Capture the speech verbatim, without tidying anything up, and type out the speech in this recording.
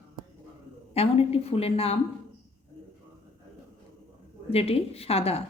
এমন একটি ফুলের নাম যেটি সাদা।